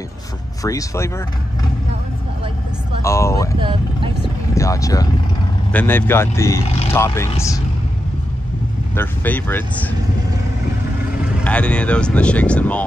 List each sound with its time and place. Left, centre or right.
0.6 s speech: centre
3.0 s speech: centre
3.5 s speech: centre
4.2 s vehicle: centre
5.7 s speech: centre
8.9 s speech: centre
11.3 s speech: centre